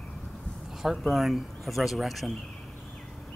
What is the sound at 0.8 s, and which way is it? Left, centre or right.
Speech, centre.